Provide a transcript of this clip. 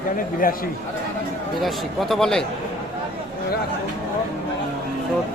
82। 82। কত বলে?